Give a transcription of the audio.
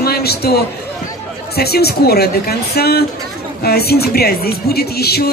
Понимаем, что совсем скоро, до конца сентября, здесь будет еще